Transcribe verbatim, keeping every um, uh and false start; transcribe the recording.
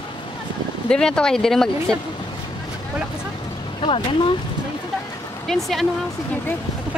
Diri na to kay diri mag-exit. Wala ko sa. Tawagan mo. Din si ano ha, si Jede. Ito.